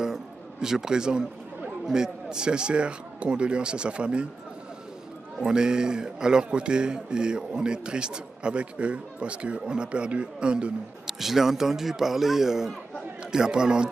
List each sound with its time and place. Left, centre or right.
0.0 s a man's voice: centre
5.4 s speech: centre
11.1 s speech: centre